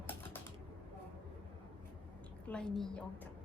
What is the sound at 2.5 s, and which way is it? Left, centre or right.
Speech, centre.